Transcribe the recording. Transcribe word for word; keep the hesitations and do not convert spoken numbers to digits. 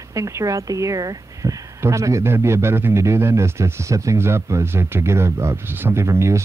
things throughout the year. Don't you think that'd be a better thing to do then, is to, to set things up, uh, to, to get a, uh, something from you?